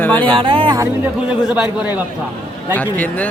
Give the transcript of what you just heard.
বাড়ি হাটে হারবিনকে খুঁজে খুঁজে বাইর করে এই বাচ্চা। আর কিনলে।